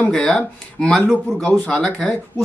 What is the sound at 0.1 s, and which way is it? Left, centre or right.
Speech, centre.